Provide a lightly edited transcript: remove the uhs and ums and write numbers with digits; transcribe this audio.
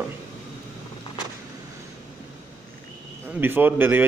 Before.